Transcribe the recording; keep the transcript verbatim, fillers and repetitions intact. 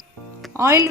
Oil.